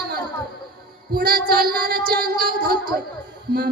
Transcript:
मारतो, पुढे चालणाऱ्याच्या अंगावर धावतोय.